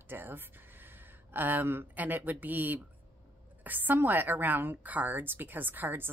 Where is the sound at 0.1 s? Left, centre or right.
Right.